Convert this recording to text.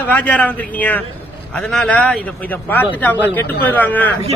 வாத்தியாரா வந்திருக்கீங்க. அதனால இத பார்த்துட்டு அவங்க கெட்டு போயிருவாங்க.